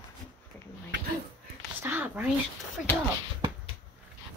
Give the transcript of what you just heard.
Freaking light. Stop, Ryan. Shut the freak up.